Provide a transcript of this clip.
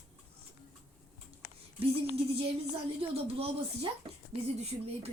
Bizim gideceğimizi zannediyor, o da bloğa basacak. Bizi düşürmeyi.